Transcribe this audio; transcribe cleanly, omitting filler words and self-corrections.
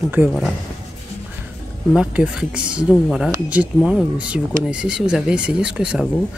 Donc voilà. Marque Frixi, donc voilà, dites-moi si vous connaissez, si vous avez essayé ce que ça vaut.